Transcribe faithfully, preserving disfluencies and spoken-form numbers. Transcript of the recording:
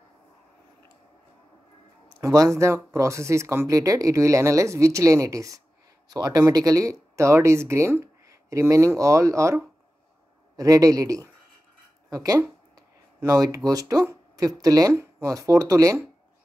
Once the process is completed, it will analyze which lane it is. So automatically third is green, remaining all are red L E D. Okay, now it goes to fifth lane or fourth lane.